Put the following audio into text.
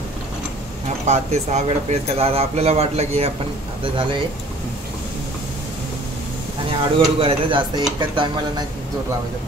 हा 5 ते 6 वेळा प्रेस करायचा. आता आपल्याला वाटलं की हे आपण आता झालं आहे आणि हळूहळू करायचं, जास्त एकाच टायमाला नाही जोर लावायचा.